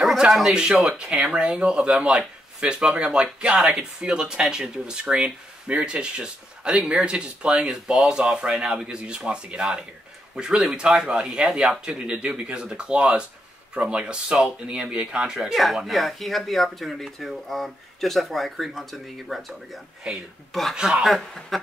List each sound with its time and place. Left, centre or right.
0.3 s speech: centre
20.1 s speech: centre
21.0 s speech: centre